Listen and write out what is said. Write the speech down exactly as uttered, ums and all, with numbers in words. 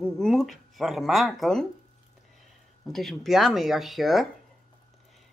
Moet vermaken. Want het is een pyjama jasje.